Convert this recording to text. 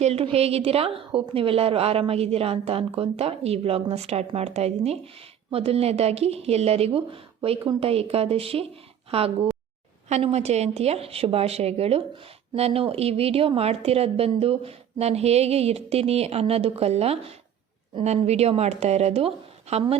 ಎಲ್ಲರೂ ಹೇಗಿದ್ದೀರಾ? ಹೋಪ್ ನೀವೆಲ್ಲರೂ ಆರಾಮಾಗಿದ್ದೀರಾ ಅಂತ ಅನ್ಕೊತ ಈ ವ್ಲಾಗ್ನ ಸ್ಟಾರ್ಟ್ ಮಾಡ್ತಾಯಿದ್ದೀನಿ. ಮೊದಲನೇದಾಗಿ ಎಲ್ಲರಿಗೂ ವೈಕುಂಠ ಏಕಾದಶಿ ಹಾಗೂ ಹನುಮ ಜಯಂತಿಯ ಶುಭಾಶಯಗಳು. ನಾನು ಈ ವಿಡಿಯೋ ಮಾಡ್ತಿರೋದು ಬಂದು ನಾನು ಹೇಗೆ ಇರ್ತೀನಿ ಅನ್ನೋದಕ್ಕಲ್ಲ ನಾನು ವಿಡಿಯೋ ಮಾಡ್ತಾ ಇರೋದು. ಅಮ್ಮನ.